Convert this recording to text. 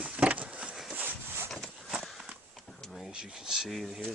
I mean, as you can see here,